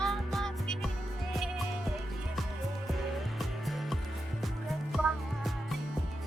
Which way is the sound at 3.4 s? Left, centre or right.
Centre.